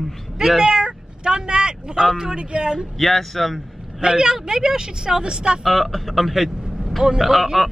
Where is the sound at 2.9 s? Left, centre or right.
Centre.